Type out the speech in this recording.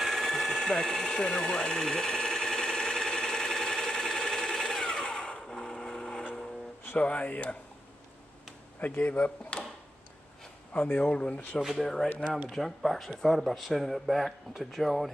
Put this back in the center where I need it. So I gave up on the old one that's over there right now in the junk box. I thought about sending it back to Joe, and